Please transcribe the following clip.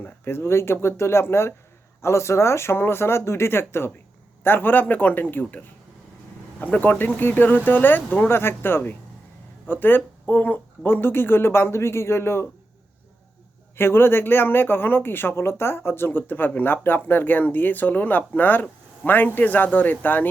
না। ফেসবুকে ইনকাম করতে হলে আপনার আলোচনা সমালোচনা দুইটাই থাকতে হবে, তারপরে আপনি কন্টেন্ট ক্রিয়েটর। আপনি কন্টেন্ট ক্রিয়েটর হতে হলে দুটোটা থাকতে হবে। অতএব ও বন্ধু কী করলো, বান্ধবী কী করলো, সেগুলো দেখলে আপনি কখনো কি সফলতা অর্জন করতে পারবেন না। আপনি আপনার জ্ঞান দিয়ে চলুন, আপনার মাইন্ডে যা ধরে তা নিয়ে।